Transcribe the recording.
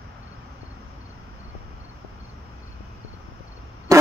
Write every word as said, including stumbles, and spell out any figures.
(no speech)